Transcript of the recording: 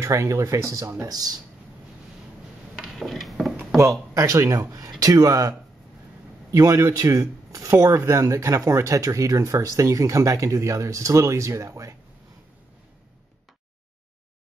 Triangular faces on this. Well, actually, no. You want to do it to four of them that kind of form a tetrahedron first, then you can come back and do the others. It's a little easier that way.